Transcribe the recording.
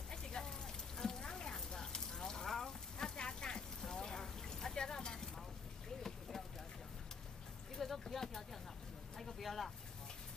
要几个？我要两个。好，要加蛋。好，要加辣吗？好，我有个不要加酱，一个都不要加酱哈，一个不要辣。好。